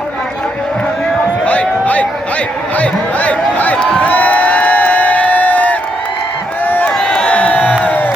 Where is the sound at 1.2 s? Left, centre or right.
Centre.